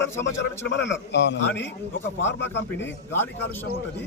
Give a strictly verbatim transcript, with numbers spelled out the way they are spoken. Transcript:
సమాచారం ఇచ్చినామని అన్నారు. కానీ ఒక ఫార్మా కంపెనీ గాలి కాలుష్యం ఉంటుంది.